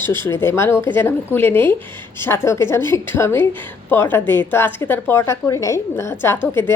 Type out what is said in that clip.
সুড়সুড়ি দেয়, মানে ওকে যেন আমি কুলে নেই, সাথে ওকে যেন একটু আমি পরোটা দিই। তো আজকে তার পরোটা করি নাই, চা তো ওকে।